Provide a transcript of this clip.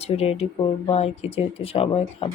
Ready করবো আর কি, যেহেতু সবাই খাবে।